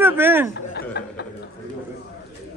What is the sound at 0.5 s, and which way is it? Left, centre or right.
Chuckle, left.